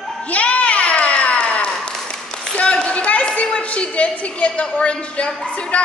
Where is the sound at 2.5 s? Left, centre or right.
Left.